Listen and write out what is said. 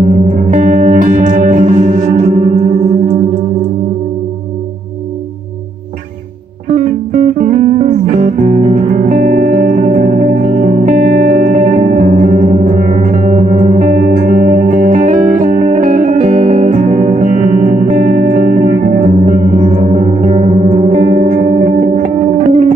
(no speech)